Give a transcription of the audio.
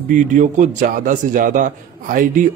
Video को ज़्यादा से ज़्यादा आईडी।